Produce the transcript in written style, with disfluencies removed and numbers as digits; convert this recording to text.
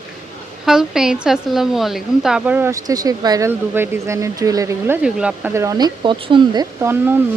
Hello friends, আসসালামু আলাইকুম। তো আবারও আসছে সেই ভাইরাল দুবাই ডিজাইনের জুয়েলারিগুলো, যেগুলো আপনাদের অনেক পছন্দের। তো অন্য